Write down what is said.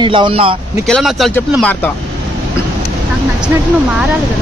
ఇలా ఉన్నా, నీకు ఎలా నచ్చాలి చెప్పి నేను మారుతా. నాకు నచ్చినట్టు నువ్వు మారాలి కదా.